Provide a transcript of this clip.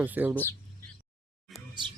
છે એવડું.